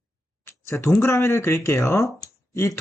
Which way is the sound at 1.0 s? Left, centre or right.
Left.